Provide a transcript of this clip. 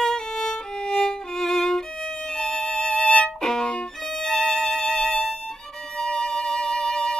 (no speech)